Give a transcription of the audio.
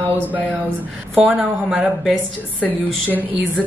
House by house. For now हमारा best solution is.